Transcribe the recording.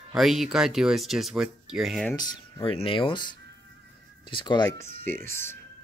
All you gotta do is just with your hands or nails, just go like this.